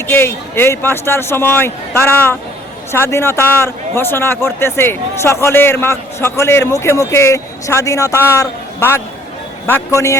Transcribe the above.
এই 5টার সময় তারা স্বাধীনতার ঘোষণা করতেছে। সকলের মুখে মুখে স্বাধীনতার বাক্য নিয়ে।